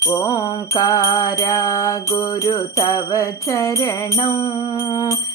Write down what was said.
ஓங்காரா குரு தவ சரணம்.